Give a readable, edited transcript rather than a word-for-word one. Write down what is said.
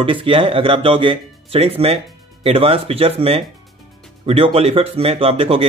Notice किया है। अगर आप जाओगे सेटिंग्स में, एडवांस फीचर्स में, video call effects में, तो आप देखोगे।